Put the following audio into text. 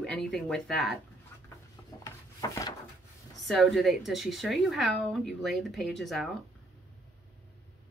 Anything with that. So does she show you how you lay the pages out?